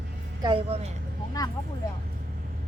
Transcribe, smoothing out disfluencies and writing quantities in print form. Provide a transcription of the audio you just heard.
ไกลบ่แม่ ของน้ำเขาพูดแล้ว